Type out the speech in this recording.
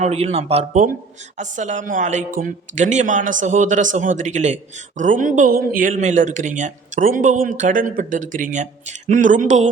காணொளியில் நாம் பார்ப்போம். அஸ்ஸலாமு அலைக்கும். கண்ணியமான சகோதர சகோதரிகளே, ரொம்பவும் ஏழ்மையில் இருக்கிறீங்க, ரொம்பவும் கடன் பட்டு இருக்கிறீங்க, இன்னும் ரொம்பவும்.